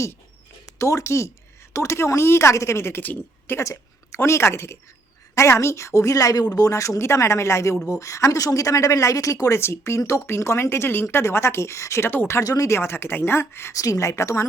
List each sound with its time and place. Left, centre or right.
0.6 s speech: left
3.6 s a woman's voice: left
6.5 s speech: left
9.6 s speech: left
12.4 s speech: left
13.7 s speech: left